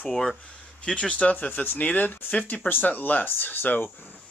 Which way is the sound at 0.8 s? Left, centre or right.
Left.